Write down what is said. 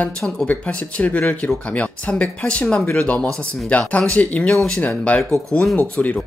1587뷰를 기록하며 380만 뷰를 넘어섰습니다. 당시 임영웅 씨는 맑고 고운 목소리로